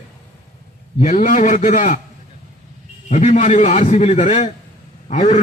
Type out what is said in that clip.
ಎಲ್ಲಾ ವರ್ಗದ ಅಭಿಮಾನಿಗಳು RCB ಇದ್ದಾರೆ. ಅವರು.